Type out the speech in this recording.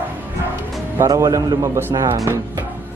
Para walang lumabas na hangin.